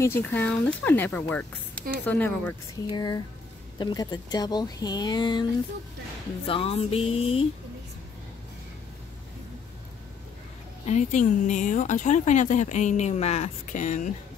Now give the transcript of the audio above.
Changing crown. This one never works. So it never works here. Then we got the devil hands. Zombie. Anything new? I'm trying to find out if they have any new mask in.